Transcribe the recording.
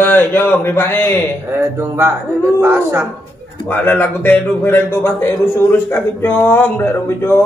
Hei, Cong, Rifai. Tèdung, Pak, jhâ' pasa. Wah, la lagu tèdung bhâreng to pas ta' urus-urus kakè, Cong, dâ' remma, Cong.